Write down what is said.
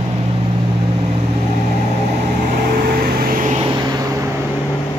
(no speech)